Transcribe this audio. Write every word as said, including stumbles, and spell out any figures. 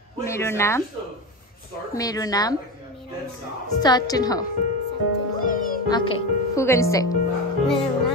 मेरो नाम मेरो नाम सचिन हो। Okay, who gonna say? मेरो।